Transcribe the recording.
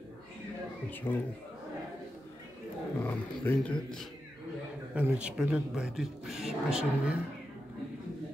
It's all painted, and it's painted by this person here.